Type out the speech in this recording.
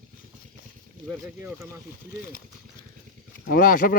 এবার কি ওটা মাছ উঠছি রে? আমরা আশা।